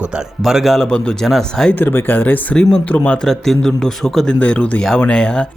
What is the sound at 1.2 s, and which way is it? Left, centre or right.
Speech, centre.